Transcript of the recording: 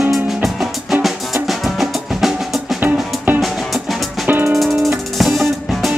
(no speech)